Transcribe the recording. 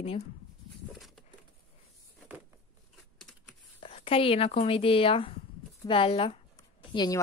Carina come idea, bella. Io ogni